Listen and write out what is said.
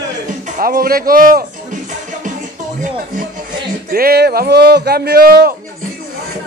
Vamos, Greco. Sí, vamos, cambio.